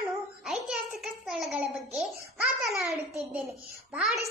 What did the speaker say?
ನಾನು ಐತಿಹಾಸಿಕ ಸ್ಥಳಗಳ ಬಗ್ಗೆ ಮಾತನಾಡುತ್ತಿದ್ದೇನೆ. ಬಹಳ.